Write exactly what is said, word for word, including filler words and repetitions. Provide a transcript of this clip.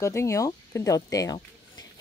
거든요. 근데 어때요?